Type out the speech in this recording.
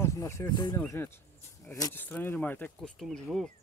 Nossa, não acertei não, gente. A gente estranha demais, até que costuma de novo.